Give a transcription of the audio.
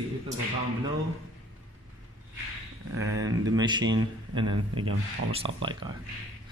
You can go down below and the machine, and then again power supply card.